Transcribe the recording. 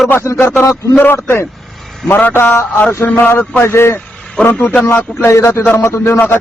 भाषण करताना सुंदर वाटतंय, मराठा आरक्षण मिळालंच पाहिजे, परंतु त्यांना कुठल्याही जाती धर्मातून देऊ नका.